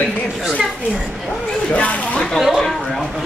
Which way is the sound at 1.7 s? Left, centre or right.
Left.